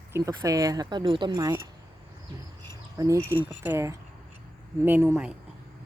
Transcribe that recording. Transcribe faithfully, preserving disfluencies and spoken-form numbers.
กินกาแฟแล้วก็ดูต้นไม้ วันนี้กินกาแฟ เมนูใหม่